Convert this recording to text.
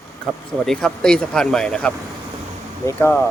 ครับสวัสดีครับตีสะพานใหม่นะครับ นี่ก็